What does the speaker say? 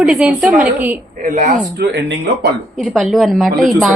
Design తో మనకి last ending లో పళ్ళు. ఇది పళ్ళు అన్నమాట. ఈ.